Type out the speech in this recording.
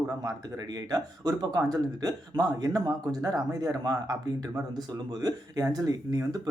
மாறத்துக்கு ready ஆயிட்டா. ஒரு பக்கம் அஞ்சலி இருந்துட்டு, மா என்னம்மா கொஞ்ச நேரம் அமைதியா இருமா அப்படின்ற மாதிரி வந்து சொல்லும்போது, ஏ அஞ்சலி நீ வந்து